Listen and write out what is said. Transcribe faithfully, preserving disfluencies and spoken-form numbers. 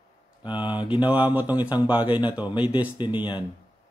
Uh, ginawa mo tong isang bagay na to, may destiny yan.